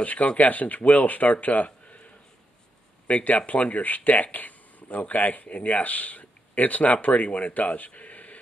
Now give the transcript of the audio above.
Skunk essence will start to make that plunger stick, okay? And yes, it's not pretty when it does.